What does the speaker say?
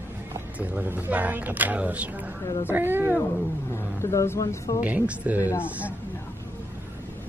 Dude, look at the back of those. Yeah, those are cute. Do those ones fold? Gangsters. No.